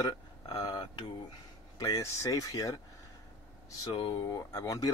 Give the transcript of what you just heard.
To play safe here, so I won't be.